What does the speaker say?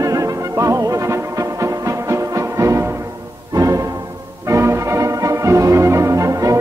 Bauch.